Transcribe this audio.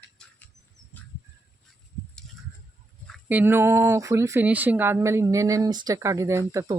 ಇನ್ನು full finishing ಆದಮೇಲೆ ಇನ್ನೇನೇನು mistake ಆಗಿದೆ ಅಂತ.